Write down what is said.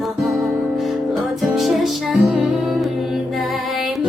ต่อ โปรดจงเชื่อฉัน ได้